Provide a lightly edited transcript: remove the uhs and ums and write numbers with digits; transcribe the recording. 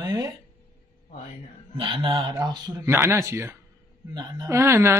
نەعنار ئاسوورە. نەعنا چییە؟ نەعنا.